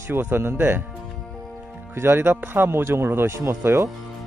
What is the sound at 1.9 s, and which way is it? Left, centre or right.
Speech, right.